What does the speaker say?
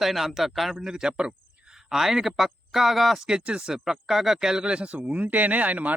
ఆయన అంత కాన్ఫిడెంట్గా చెప్పరు. ఆయనకి పక్కాగా స్కెచెస్, పక్కాగా క్యాలిక్యులేషన్స్ ఉంటేనే ఆయన.